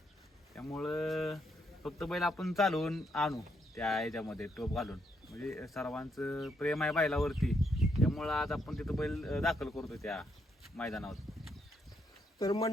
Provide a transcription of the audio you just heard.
त्यामुळं फक्त बैल आपण चालवून आणू त्या ह्याच्यामध्ये टोप घालून, म्हणजे सर्वांचं प्रेम आहे बैलावरती, त्यामुळं आज आपण तिथं बैल दाखल करतो त्या मैदानावर. तर.